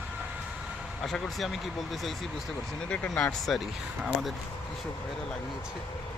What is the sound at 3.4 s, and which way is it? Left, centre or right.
Speech, centre.